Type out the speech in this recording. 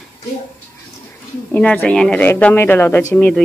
यिनीहरू चाहिँ यहाँनिर एकदमै डरलाग्दो छिमी।